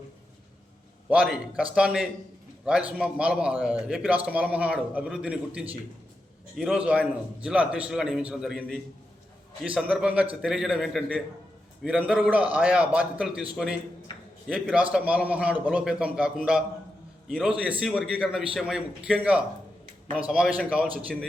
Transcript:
వారి కష్టాన్ని రాయలసీమ ఏపీ రాష్ట్ర మాలమహానాడు అభివృద్ధిని గుర్తించి ఈరోజు ఆయన జిల్లా అధ్యక్షులుగా నియమించడం జరిగింది. ఈ సందర్భంగా తెలియజేయడం ఏంటంటే, వీరందరూ కూడా ఆయా బాధ్యతలు తీసుకొని ఏపీ రాష్ట్ర మాలమహానాడు బలోపేతం కాకుండా ఈరోజు ఎస్సీ వర్గీకరణ విషయమై ముఖ్యంగా మనం సమావేశం కావాల్సి వచ్చింది.